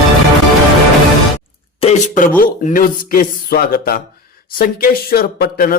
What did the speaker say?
ತೇಜ್ ಪ್ರಭು ನ್ಯೂಸ್ಗೆ ಸ್ವಾಗತ. ಸಂಕೇಶ್ವರ ಪಟ್ಟಣದ.